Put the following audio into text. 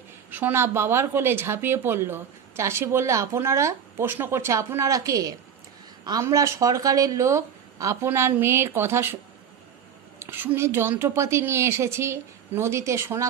সোনা বাবার কোলে ঝাঁপিয়ে পড়ল। চাষি বললে, আপনারা? প্রশ্ন করছে, আপনারা কে? আমরা সরকারের লোক, আপনার মেয়ের কথা শুনে যন্ত্রপাতি নিয়ে এসেছি নদীতে সোনা।